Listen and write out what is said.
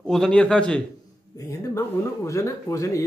O'zini yesachi? Endi man uni o'zini.